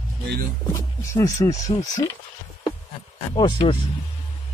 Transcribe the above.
Şu şu şu şu. O şu şu.